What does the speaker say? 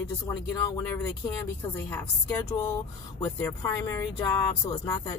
They just want to get on whenever they can because they have schedule with their primary job, so it's not that